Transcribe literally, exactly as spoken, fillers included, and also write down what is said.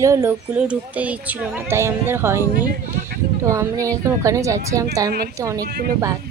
লোকগুলো ঢুকতে দিচ্ছিল না, তাই আমাদের হয়নি। তো আমরা এখন ওখানে যাচ্ছিলাম, তার মধ্যে অনেকগুলো বাচ্চা।